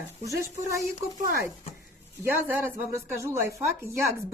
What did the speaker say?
Уже ж пора її копати. Я зараз вам розкажу лайфхак, як